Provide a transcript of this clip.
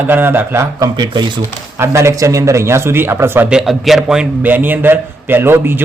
આગળના દાખલા કમ્પ્લીટ કરીશું. આજના લેક્ચરની અંદર અહીંયા સુધી. આપણા સ્વાધ્યાય 11.2ની અંદર પહેલો, બીજો.